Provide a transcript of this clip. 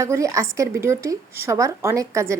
আশা করি আজকের ভিডিওটি সবার অনেক কাজে।